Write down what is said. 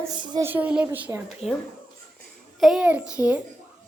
Size şöyle bir şey yapayım. Eğer ki